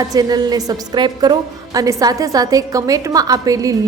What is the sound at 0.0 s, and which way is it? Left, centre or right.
A woman's voice, centre.